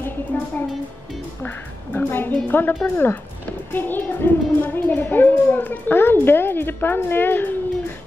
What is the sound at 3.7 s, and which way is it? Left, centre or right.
A woman's voice, left.